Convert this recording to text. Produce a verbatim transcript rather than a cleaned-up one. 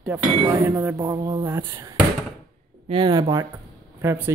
Definitely buy another bottle of that. And I bought Pepsi.